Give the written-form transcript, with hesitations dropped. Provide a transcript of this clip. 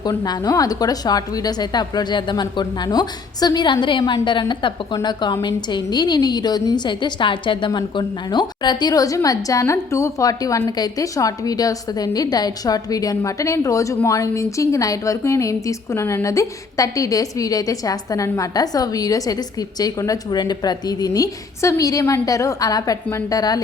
అనుకుంటున్నాను. అది కూడా షార్ట్ వీడియోస్ అయితే అప్లోడ్ చేద్దాం అనుకుంటున్నాను. సో మీరు అందరూ ఏమంటారన్న తప్పకుండా కామెంట్ చేయండి. నేను ఈ రోజు నుంచి అయితే స్టార్ట్ చేద్దాం అనుకుంటున్నాను. ప్రతిరోజు మధ్యాహ్నం 2:41కి అయితే షార్ట్ వీడియో వస్తుందండి, diet short video అనమాట. నేను రోజు మార్నింగ్ నుంచి ఇంక నైట్ వరకు నేను ఏం తీసుకున్నాను అన్నది 30 డేస్ వీడియో అయితే చేస్తానన్నమాట. సో వీడియోస్ అయితే స్కిప్ చేయకుండా చూడండి ప్రతిదీని. సో మీరేమంటారు, అలా పెట్టమంటారా?